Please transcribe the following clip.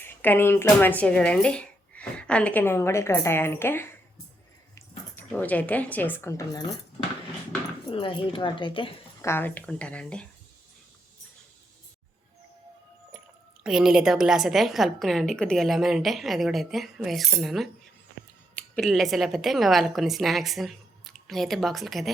కానీ ఇంట్లో మనిషే కదండి, అందుకే నేను కూడా ఇక్కడ టయానికే పూజ అయితే చేసుకుంటున్నాను. ఇంకా హీట్ వాటర్ అయితే కాబెట్టుకుంటానండి. నీళ్ళు అయితే ఒక గ్లాస్ అయితే కలుపుకున్నానండి. కొద్దిగా లెమన్ అంటే అది కూడా అయితే వేసుకున్నాను. పిల్లలు వేసేలేకపోతే ఇంకా వాళ్ళకి కొన్ని స్నాక్స్ అయితే బాక్సులకి అయితే.